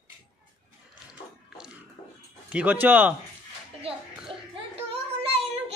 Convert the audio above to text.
কি করছো?